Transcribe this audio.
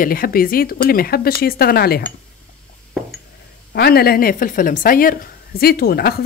اللي يحب يزيد واللي ما يحبش يستغنى عليها. عندنا لهنا فلفل مصير، زيتون أخضر.